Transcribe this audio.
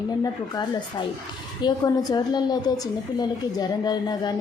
ఎన్నెన్నో పుకార్లు వస్తాయి. ఇక కొన్ని చోట్లలో అయితే చిన్నపిల్లలకి జ్వరం జరిగినా కానీ.